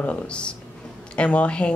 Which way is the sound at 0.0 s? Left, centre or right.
Left.